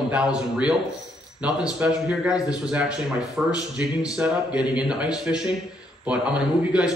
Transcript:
1000 reel. Nothing special here, guys. This was actually my first jigging setup getting into ice fishing, but I'm gonna move you guys.